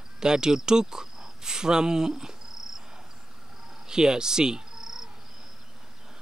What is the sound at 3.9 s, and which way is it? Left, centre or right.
Cricket, right.